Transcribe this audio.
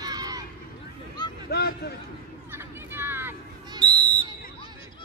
Starčeviću!